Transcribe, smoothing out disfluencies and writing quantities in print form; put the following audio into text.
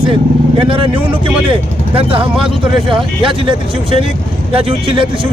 असेल, येणाऱ्या निवडणुकीमध्ये त्यांचा हा माज उतरल्याशिवाय या जिल्ह्यातील शिवसैनिक, या जिल्ह्यातील.